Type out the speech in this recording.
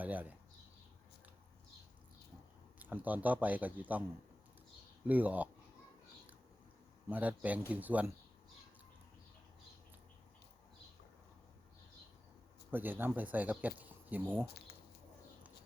แล้วเนี่ย ขั้นตอนต่อไปก็จะต้อง ลื้อออก มาดัดแปลงชิ้นส่วน เพื่อจะนำไปใส่กับแก๊สขี้หมู